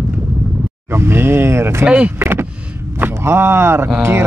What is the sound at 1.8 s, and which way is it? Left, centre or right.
Speech, centre.